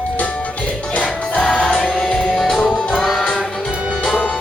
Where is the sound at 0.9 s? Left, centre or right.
Left.